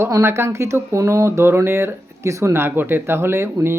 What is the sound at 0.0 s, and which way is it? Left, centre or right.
Speech, right.